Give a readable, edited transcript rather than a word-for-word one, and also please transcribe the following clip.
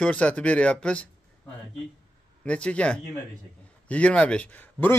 Ko'rsatib beryapmiz. Manaki. Necha ekan? 25 ekan. 25.